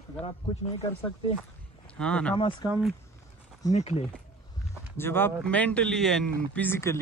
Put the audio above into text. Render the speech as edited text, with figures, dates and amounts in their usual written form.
अगर आप कुछ नहीं कर सकते तो हाँ ना, कम अज़ कम निकले। जब आप mentally and physically.